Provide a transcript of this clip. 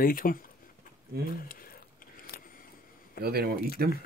Eat them. No, they don't eat them.